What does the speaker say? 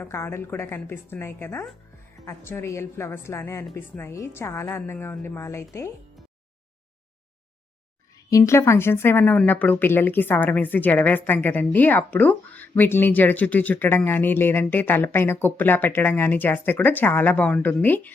కాడలు కూడా కనిపిస్తున్నాయి కదా, అచ్చం రియల్ ఫ్లవర్స్ లానే అనిపిస్తున్నాయి. చాలా అందంగా ఉంది మాల అయితే. ఇంట్లో ఫంక్షన్స్ ఏమన్నా ఉన్నప్పుడు పిల్లలకి సవరం వేసి జడ వేస్తాం కదండి. అప్పుడు వీటిని జడ చుట్టూ చుట్టడం కానీ లేదంటే తలపైన కొప్పులా పెట్టడం కానీ చేస్తే కూడా చాలా బాగుంటుంది.